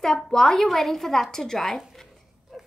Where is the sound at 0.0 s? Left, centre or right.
Centre.